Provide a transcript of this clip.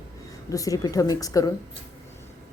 दुसरी पिठं मिक्स करून.